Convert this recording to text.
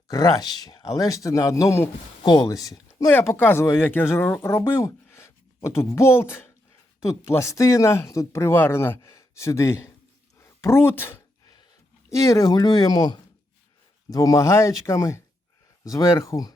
Краще. Але ж це на одному колесі. Ну, я показував, як я вже робив. Отут болт, тут пластина, тут приварена сюди прут. І регулюємо двома гаєчками зверху.